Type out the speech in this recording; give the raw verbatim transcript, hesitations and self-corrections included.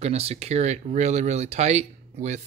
Gonna secure it really, really tight with